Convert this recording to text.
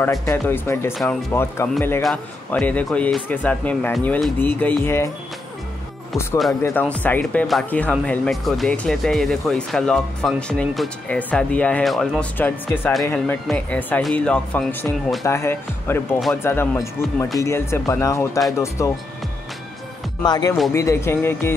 Product है तो इसमें डिस्काउंट बहुत कम मिलेगा। और ये देखो, ये इसके साथ में मैनुअल दी गई है, उसको रख देता हूँ साइड पे। बाकी हम हेलमेट को देख लेते हैं। ये देखो, इसका लॉक फंक्शनिंग कुछ ऐसा दिया है। ऑलमोस्ट स्टड्स के सारे हेलमेट में ऐसा ही लॉक फंक्शनिंग होता है और ये बहुत ज़्यादा मजबूत मटेरियल से बना होता है दोस्तों। हम आगे वो भी देखेंगे कि